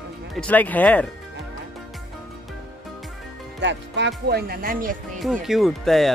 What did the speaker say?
It's like hair. Так, спокойно, на место. Too cute.